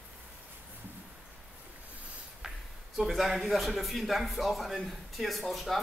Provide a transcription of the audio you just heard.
So, wir sagen an dieser Stelle vielen Dank auch an den TSV Stahn.